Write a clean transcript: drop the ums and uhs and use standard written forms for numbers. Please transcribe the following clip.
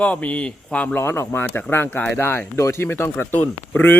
ก็มีความร้อนออกมาจากร่างกายได้ โดยที่ไม่ต้องกระตุ้น หรือ